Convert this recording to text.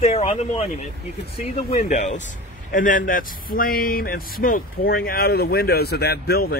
There on the monument, you can see the windows, and then that's flame and smoke pouring out of the windows of that building.